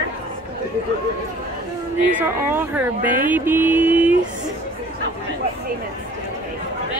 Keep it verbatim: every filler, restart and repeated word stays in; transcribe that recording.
These are all her babies.